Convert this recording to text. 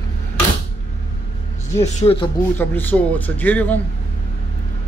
Здесь все это будет облицовываться деревом.